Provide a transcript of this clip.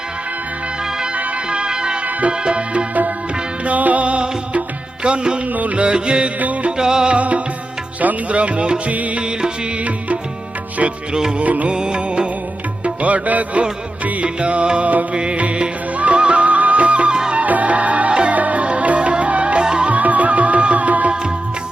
నా కన్నుల ఎదుట సంద్రము చీల్చి శత్రువును పడగొట్టినావే.